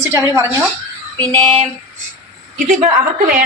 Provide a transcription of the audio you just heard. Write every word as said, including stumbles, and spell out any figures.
അവർ പറഞ്ഞു, പിന്നെ ഇത് അവർക്ക് വേണം.